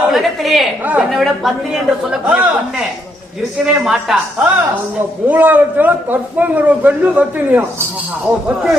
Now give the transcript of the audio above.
உலகத்திலேயே என்னை விட பத்தினி என்று சொல்லக்கூடிய பொண்ணு இருக்கவே மாட்டா. அந்த பூலாகத்துல கற்பங்கிற பெண்ணு பத்தினியா? அவ பத்தினி.